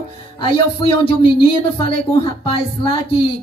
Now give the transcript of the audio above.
Aí eu fui onde o menino, falei com o rapaz lá que